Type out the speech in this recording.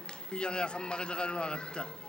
ᐱᔭᕆᐊᖃᒻᒪᕆᓕᕋᓗᐊᕋᑦᑕ.